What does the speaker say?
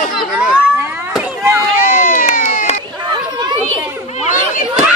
Okay.